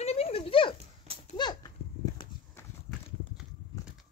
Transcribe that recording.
بینی، بینی، بینی.